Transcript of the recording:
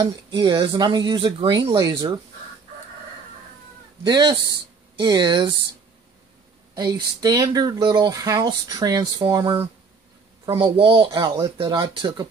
Is, and I'm going to use a green laser. This is a standard little house transformer from a wall outlet that I took.